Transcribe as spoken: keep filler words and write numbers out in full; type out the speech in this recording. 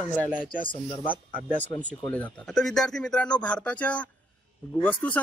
संग्रहालयाच्या संदर्भात अभ्यासक्रम शिकवले जातात. आता विद्यार्थी मित्रांनो, भारताच्या वस्तू.